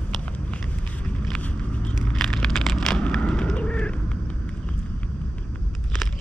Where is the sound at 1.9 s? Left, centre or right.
Centre.